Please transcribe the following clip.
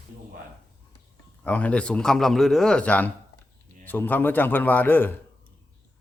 โรงพยาบาล เอาให้ได้สมคำล่ำลือเด้ออาจารย์ สมคำเมื่อจังเพิ่นว่าเด้อ